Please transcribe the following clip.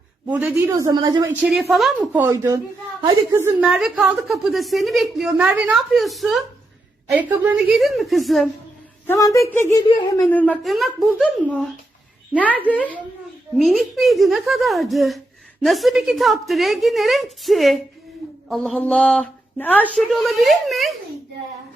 Burada değil o zaman. Acaba içeriye falan mı koydun? Hadi kızım, Merve kaldı kapıda, seni bekliyor. Merve, ne yapıyorsun? Ayakkabılarını giydin mi kızım? Tamam, bekle, geliyor hemen Irmak. Irmak, buldun mu? Nerede? Minik miydi? Ne kadardı? Nasıl bir kitaptı? Rengi ne renkti? Allah Allah. Ne, şurada olabilir mi?